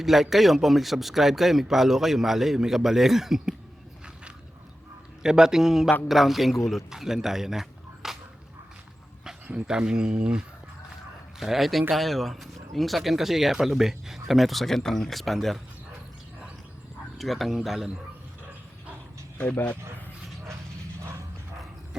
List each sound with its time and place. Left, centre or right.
0.0 s a man's voice: centre
5.2 s a man's voice: centre
9.2 s a man's voice: centre
17.2 s a man's voice: centre
19.4 s speech: left